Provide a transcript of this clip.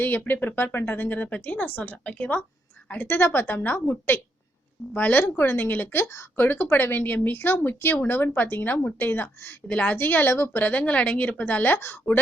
எப்படி ப்ரிப்பேர் பண்ணுறதுங்கிறத பற்றி நான் சொல்கிறேன். ஓகேவா? அடுத்ததாக பார்த்தோம்னா முட்டை. வளரும் குழந்தைங்களுக்கு கொடுக்கப்பட வேண்டிய மிக முக்கிய உணவுன்னு பார்த்தீங்கன்னா முட்டை தான். இதில் அதிக அளவு புரதங்கள் அடங்கி இருப்பதால உடல்